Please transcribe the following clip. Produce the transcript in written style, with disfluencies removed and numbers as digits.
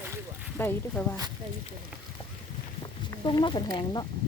ได้อยู่ด้วยค่ะว่า ได้อยู่ ลงมาผันแหงเนาะ